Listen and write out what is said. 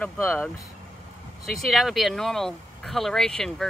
Of bugs. So you see that would be a normal coloration.